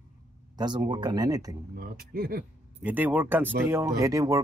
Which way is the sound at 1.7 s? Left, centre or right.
Right.